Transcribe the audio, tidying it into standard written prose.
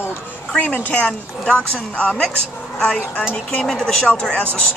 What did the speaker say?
Cream and tan dachshund mix, and he came into the shelter as a